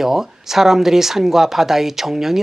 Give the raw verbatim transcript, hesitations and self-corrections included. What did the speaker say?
사람들이 산과 바다의 정령이.